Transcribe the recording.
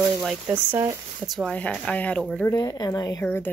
Really like this set. That's why I had ordered it, and I heard that